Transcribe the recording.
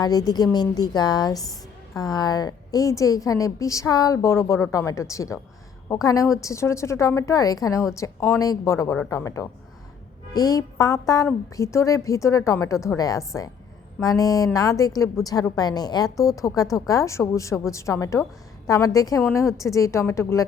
আর এদিকে মেহেন্দি গাছ, আর এই যে এখানে বিশাল বড় বড় টমেটো ছিল। ওখানে হচ্ছে ছোট ছোট টমেটো, আর এখানে হচ্ছে অনেক বড় বড় টমেটো। এই পাতার ভিতরে ভিতরে টমেটো ধরে আছে, মানে না দেখলে বোঝার উপায় নেই, এত থোকা থোকা সবুজ সবুজ টমেটো। তা আমার দেখে মনে হচ্ছে যে এই টমেটোগুলো।